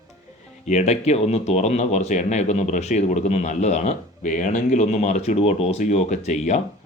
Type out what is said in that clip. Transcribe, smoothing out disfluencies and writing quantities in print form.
ഇടയ്ക്ക് ഒന്ന് തുറന്ന് കുറച്ച് എണ്ണയൊക്കെ ഒന്ന് ബ്രഷ് ചെയ്ത് കൊടുക്കുന്നത് നല്ലതാണ്. വേണമെങ്കിൽ ഒന്ന് മറിച്ചിടുകയോ ടോസ് ചെയ്യുകയോ ഒക്കെ ചെയ്യാം.